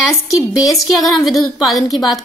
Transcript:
gas की base की अगर हम विद्युत उत्पादन की बात